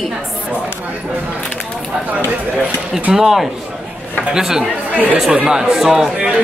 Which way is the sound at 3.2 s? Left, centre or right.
Centre.